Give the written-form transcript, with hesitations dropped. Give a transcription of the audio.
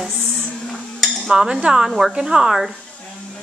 Mom and Don working hard.